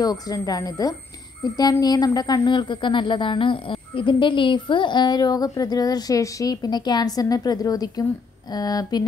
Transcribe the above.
ഓക്സിഡൻ്റാണിത്. Vitamin A നമ്മുടെ കണ്ണുകൾക്കൊക്കെ നല്ലതാണ്. ഇതിൻ്റെ ലീഫ് രോഗപ്രതിരോധ ശേഷി, പിന്നെ ക്യാൻസറിനെ പ്രതിരോധിക്കും, പിന്നെ.